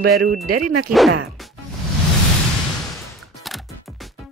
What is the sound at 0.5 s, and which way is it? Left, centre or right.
Speech, right.